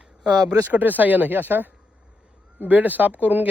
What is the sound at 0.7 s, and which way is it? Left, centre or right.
Speech, right.